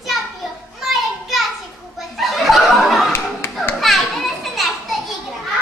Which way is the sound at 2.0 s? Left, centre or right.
Centre.